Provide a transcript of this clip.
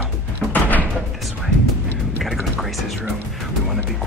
This way. We gotta go to Grace's room. We want to be